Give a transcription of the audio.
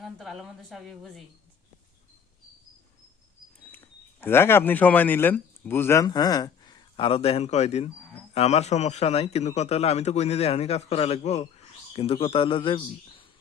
এখন তো ভালো মন্দ সবই বুঝি। যাক, আপনি সময় নিলেন, বুঝান, হ্যাঁ, আরো দেখেন কয়দিন, আমার সমস্যা নাই। কিন্তু কথা হলো আমি তো কইনি যে এখনই কাজ করা লাগবো, কিন্তু কথা হলো যে।